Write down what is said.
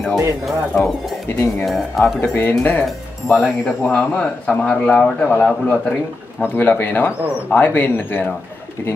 ඔව්. ඉතින් අපිට පේන්න බලන් හිටපුවාම සමහර ලාවට වලාකුළු අතරින් මතුවෙලා පේනවා. ආයෙ පේන්නේ නැතු වෙනවා. ඉතින්.